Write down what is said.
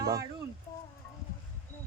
দারুণ।